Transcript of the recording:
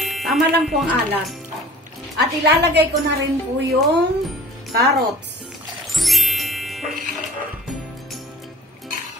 Tama lang po ang alat. At ilalagay ko na rin po yung carrots.